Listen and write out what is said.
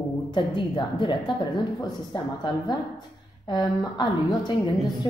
Theddida diretta pereżempju fuq is-sistema tal-VAT għal yachting industry.